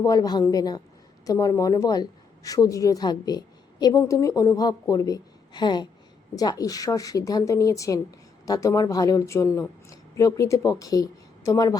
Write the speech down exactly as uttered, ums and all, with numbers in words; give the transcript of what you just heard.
মনোবল ভাঙবে না, তোমার মনোবল সুদৃঢ় থাকবে এবং তুমি অনুভব করবে, হ্যাঁ, যা ঈশ্বর সিদ্ধান্ত নিয়েছেন তা তোমার ভালোর জন্য, প্রকৃতপক্ষেই তোমার।